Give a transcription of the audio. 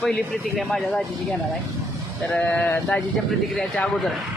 पहिली प्रतिक्रिया माझ्या दाजीची घेणार आहे. तर दाजीच्या प्रतिक्रियाच्या अगोदर.